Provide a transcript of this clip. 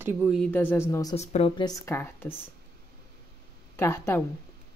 Atribuídas às nossas próprias cartas. Carta 1.